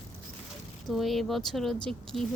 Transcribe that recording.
তো এবছরও যে কী।